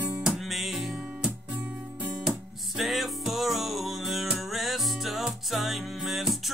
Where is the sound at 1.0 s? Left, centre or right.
Centre.